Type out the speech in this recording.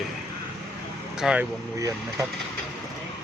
ค่ายวงเวียนนะครับ